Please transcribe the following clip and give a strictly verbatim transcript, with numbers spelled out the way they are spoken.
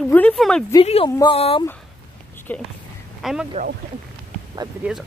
Rooting for my video, Mom. Just kidding. I'm a girl. My videos are